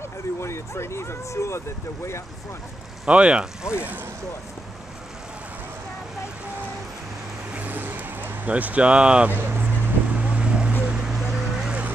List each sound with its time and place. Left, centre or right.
0.4 s speech: left
3.1 s speech: centre
7.5 s vehicle: right
9.3 s vehicle: right
10.2 s vehicle: centre